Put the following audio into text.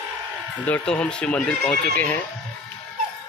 दोस्तों हम शिव मंदिर पहुंच चुके हैं।